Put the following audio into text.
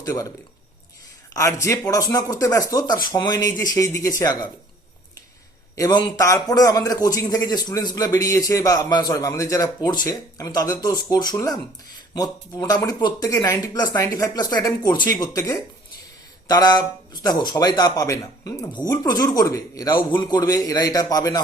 পারবে। আর যে পড়াশোনা করতে ব্যস্ত, তার সময় নেই যে সেই দিকে সে আগাবে। এবং তারপরেও আমাদের কোচিং থেকে যে স্টুডেন্টসগুলো বেরিয়েছে বা সরি, আমাদের যারা পড়ছে, আমি তাদের তো স্কোর শুনলাম, মোটামুটি প্রত্যেকে 90+, 95+ তো অ্যাটেম্প করছেই প্রত্যেকে। তারা দেখো, সবাই তা পাবে না, ভুল প্রচুর করবে, এরাও ভুল করবে, এরা এটা পাবে না।